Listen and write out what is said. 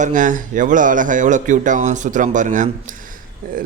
பாருங்க, எவ்வளோ அழகாக எவ்வளோ க்யூட்டாக சுற்றுறான் பாருங்கள்.